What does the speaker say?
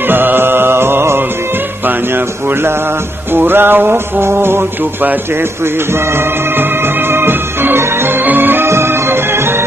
Baovi fanya kula uraufu tupate twiba.